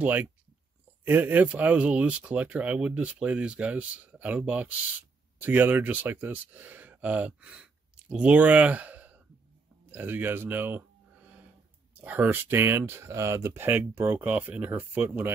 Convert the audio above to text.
Like, if I was a loose collector, I would display these guys out of the box together just like this. Llura, as you guys know, her stand, the peg broke off in her foot when